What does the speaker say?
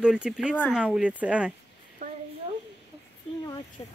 Вдоль теплицы на улице. А. Пойдем в тенечек.